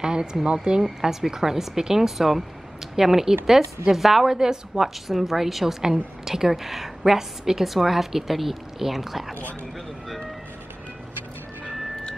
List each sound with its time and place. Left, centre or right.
0.0 s a woman's voice: centre
9.3 s speech: left